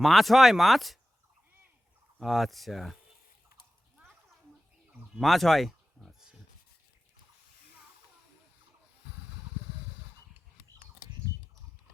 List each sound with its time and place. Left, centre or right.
0.0 s speech: centre
2.2 s speech: centre
5.2 s a sound: centre